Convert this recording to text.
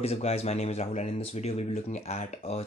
What is up guys, my name is Rahul and in this video we'll be looking at a